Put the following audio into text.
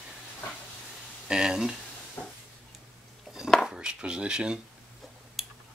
And in the first position.